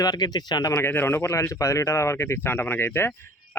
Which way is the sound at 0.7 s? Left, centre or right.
Left.